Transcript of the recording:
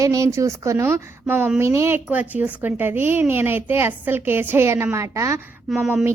నేను చూసుకోను, మా మమ్మీనే ఎక్కువ చూసుకుంటుంది. నేనైతే అస్సలు కేర్ చేయనమాట మా మమ్మీ.